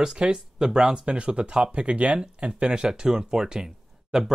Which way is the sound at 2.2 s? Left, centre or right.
Centre.